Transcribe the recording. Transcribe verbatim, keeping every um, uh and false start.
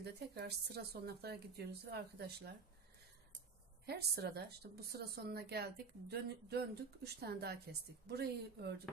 Tekrar sıra sonuna kadar gidiyoruz ve arkadaşlar her sırada işte bu sıra sonuna geldik, dön, döndük, üç tane daha kestik. Burayı ördük.